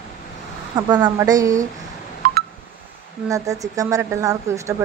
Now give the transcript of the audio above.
അപ്പോൾ നമ്മുടെ ഈ ഇന്നത്തെ ചിക്കൻ വരട്ട് എല്ലാവർക്കും ഇഷ്ടപ്പെട്ടു.